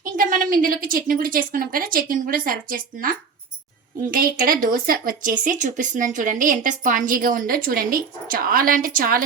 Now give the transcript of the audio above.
ఇంకా మనం ఇందులోకి చట్నీ కూడా చేసుకున్నాం కదా, చట్నీని కూడా సర్వ్ చేస్తున్నా. ఇంకా ఇక్కడ దోశ వచ్చేసి చూపిస్తున్నాను చూడండి, ఎంత స్పాంజీగా ఉందో చూడండి. చాలా అంటే చాలా.